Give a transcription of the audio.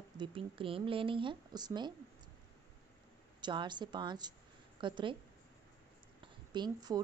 Whipping cream लेनी है, उसमें 4 से 5 कतरे पिंक फूड।